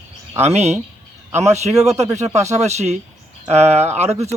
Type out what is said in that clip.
আমি আমার শিক্ষকতা পেশার পাশাপাশি আরও কিছু।